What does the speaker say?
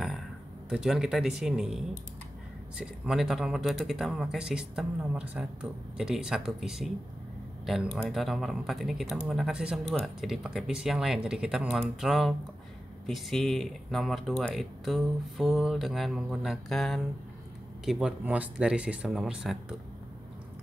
Nah, tujuan kita di sini, monitor nomor 2 itu kita memakai sistem nomor 1. Jadi satu PC, dan monitor nomor 4 ini kita menggunakan sistem 2. Jadi pakai PC yang lain. Jadi kita mengontrol PC nomor 2 itu full dengan menggunakan keyboard mouse dari sistem nomor 1.